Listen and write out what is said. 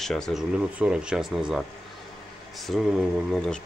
Сейчас, я же минут 40, час назад. Сразу думаю, надо ж.